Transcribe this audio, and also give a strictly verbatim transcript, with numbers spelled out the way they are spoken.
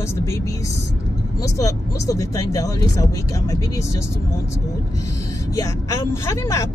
The babies, most of most of the time they're always awake, and my baby is just two months old. Yeah, I'm having my